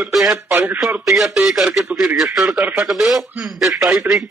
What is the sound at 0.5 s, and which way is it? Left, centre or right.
Speech, right.